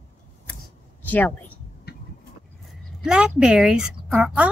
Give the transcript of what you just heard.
Jelly. Blackberries are